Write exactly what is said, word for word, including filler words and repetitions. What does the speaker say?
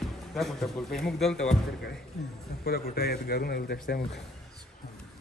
دا کوټه کوربه، موږ دلته وخت تېر کړی. خپله کوټه یادګارونه دلته شته موږ.